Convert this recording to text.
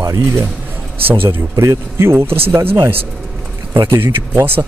Marília, São José do Rio Preto e outras cidades mais, para que a gente possa